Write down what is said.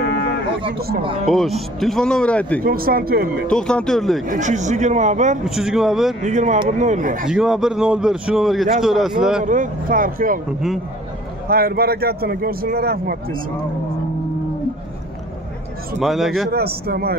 Xo'sh, telefon nomeri ayting. 94lik. 94lik. 321 321 21 01. 21 01 shu nomerga chiqaverasizlar. Nomeri farqi yo'q. Xayr barakatini ko'rsinlar, rahmat desin. Mayli aka. Shirasida mayli.